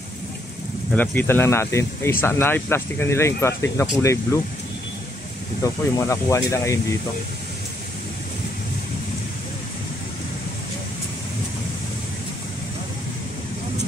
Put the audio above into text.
Nalapitan lang natin. Ay, isa na plastic na nila, yung plastic na kulay blue. Ito po yung mga nakuha nila ngayon dito.